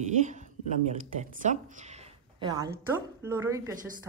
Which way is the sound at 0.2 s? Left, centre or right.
Right.